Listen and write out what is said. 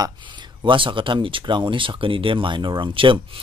Ua sakgittam me·chikrangoni sakgnide minor-rangchim.